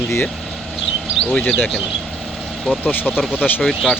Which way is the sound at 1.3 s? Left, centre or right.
Left.